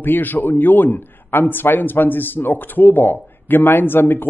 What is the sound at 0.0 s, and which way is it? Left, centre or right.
A man's voice, left.